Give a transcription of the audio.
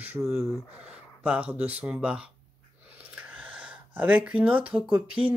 Je pars de son bar. Avec une autre copine,